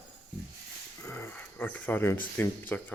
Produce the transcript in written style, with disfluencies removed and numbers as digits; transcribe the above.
Akwarium z tym ptakami.